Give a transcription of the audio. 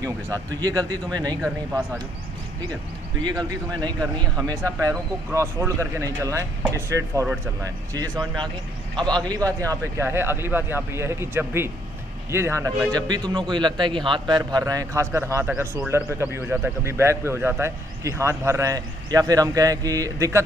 के साथ। तो ये गलती तुम्हें नहीं करनी है, पास आ जाओ, ठीक है। तो ये गलती तुम्हें नहीं करनी है, हमेशा पैरों को क्रॉस फोल्ड करके नहीं चलना है, स्ट्रेट फॉरवर्ड चलना है। चीज़ें समझ में आ गई। अब अगली बात यहाँ पे क्या है, अगली बात यहाँ पे यह है कि जब भी ये ध्यान रखना, जब भी तुम लोगों को ये लगता है कि हाथ पैर भर रहे हैं, खासकर हाथ अगर शोल्डर पे कभी हो जाता है, कभी बैक पे हो जाता है कि हाथ भर रहे हैं, या फिर हम कहें कि दिक्कत।